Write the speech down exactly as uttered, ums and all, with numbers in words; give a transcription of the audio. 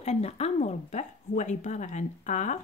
أن A مربع هو عبارة عن A.